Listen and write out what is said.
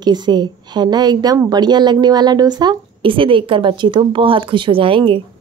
से है ना एकदम बढ़िया लगने वाला डोसा। इसे देखकर बच्चे तो बहुत खुश हो जाएंगे।